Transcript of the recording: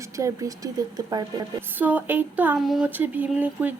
আর বৃষ্টি দেখতে পারবে। সো এই তো আম্মু হচ্ছে ভিম লিকুইড।